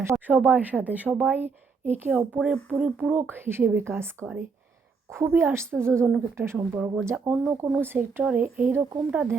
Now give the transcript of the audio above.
সবার সাথে সবাই একে অপরের পরিপূরক হিসেবে কাজ করে। খুবই আশ্চর্যজনক একটা সম্পর্ক, যা অন্য কোনো সেক্টরে এইরকমটা।